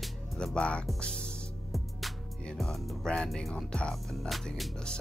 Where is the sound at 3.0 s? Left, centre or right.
Centre.